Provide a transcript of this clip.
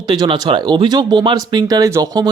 উত্তেজনা ছড়ায়। অভিযোগ, বোমার স্প্রিংটারে জখম।